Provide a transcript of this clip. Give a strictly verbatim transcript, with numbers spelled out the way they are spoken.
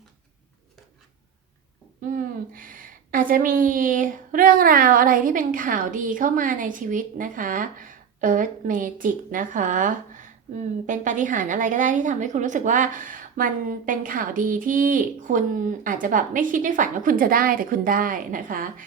อืม อาจจะมีเรื่องราวอะไรที่เป็นข่าวดีเข้ามาในชีวิตนะคะ Earth Magic นะคะอืมเป็นปาฏิหาริย์อะไรก็ได้ที่ทำให้คุณรู้สึกว่ามันเป็นข่าวดีที่คุณอาจจะแบบไม่คิดไม่ฝันว่าคุณจะได้แต่คุณได้นะคะ